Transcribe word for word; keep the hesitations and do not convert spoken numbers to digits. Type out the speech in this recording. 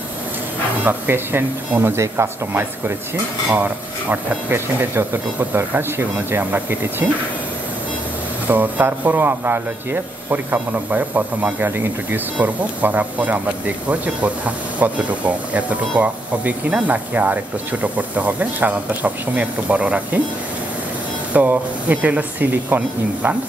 আমরা পেশেন্ট অনুযায়ী কাস্টমাইজ করেছি, আর অর্থাৎ পেশেন্টের যতটুকু দরকার সে অনুযায়ী আমরা কেটেছি। তো তারপরও আমরা হলো যে পরীক্ষামূলকভাবে প্রথম আগে আগে ইন্ট্রোডিউস করব, করার পরে আমরা দেখব যে কোথা কতটুকু, এতটুকু হবে কিনা নাকি আর একটু ছোটো করতে হবে। সাধারণত সবসময় একটু বড় রাখি। তো এটা হলো সিলিকন ইমপ্লান্ট।